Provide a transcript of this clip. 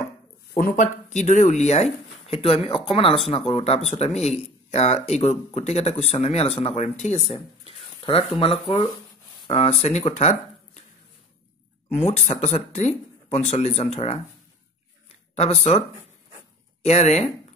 অনুপাত কিদৰে উলিয়াই সেইটো আমি অকণমান আলোচনা কৰোঁ। তাৰপিছত আমি এই গোটেইকেইটা কুৱেশ্যন আমি আলোচনা কৰিম, ঠিক আছে? ধৰা তোমালোকৰ শ্ৰেণীকোঠাত মুঠ ছাত্ৰ ছাত্ৰী 45জন ধৰা। তাৰপাছত ইয়াৰে